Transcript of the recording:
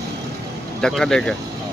धक्का दे के।